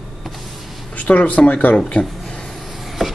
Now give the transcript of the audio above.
Что же в самой коробке?